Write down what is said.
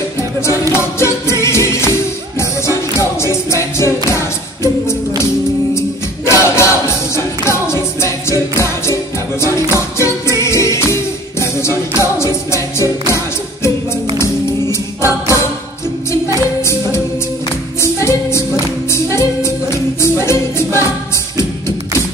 Everybody 1, 2, 3. Everybody go, Inspector Gadget. Go, go. Everybody go, Inspector Gadget. Everybody 1, 2, 3. Everybody go, Inspector Gadget. Ba, ba.